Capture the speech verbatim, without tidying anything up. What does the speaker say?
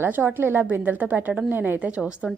చోట్ల ఇలా బిందెలతో పెట్టడం నేనైతే చూస్తుంటాను.